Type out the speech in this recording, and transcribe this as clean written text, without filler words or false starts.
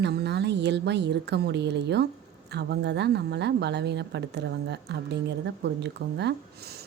நம்மளால் இயல்பாக இருக்க முடியலையோ அவங்க தான் நம்மளை பலவீனப்படுத்துகிறவங்க அப்படிங்கிறத புரிஞ்சுக்கோங்க.